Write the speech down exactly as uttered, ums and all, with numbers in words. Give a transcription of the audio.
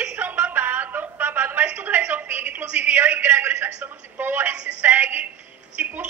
Isso é um babado, babado, mas tudo resolvido. Inclusive eu e Gregory já estamos de boa, a gente se segue, se curte.